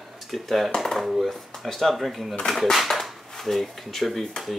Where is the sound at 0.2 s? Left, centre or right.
Centre.